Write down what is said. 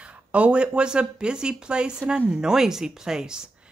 Oh, it was a busy place and a noisy place.